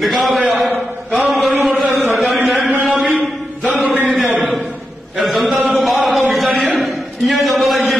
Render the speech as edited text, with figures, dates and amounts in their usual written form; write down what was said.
निकाल गया काम करना पड़ता है सरकारी महकमे भी जनप्रतिनिधियां भी। और जनता को बाहर आपको विचारिए ये जब ये।